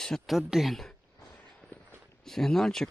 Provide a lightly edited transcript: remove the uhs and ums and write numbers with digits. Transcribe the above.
51. Сигнальчик.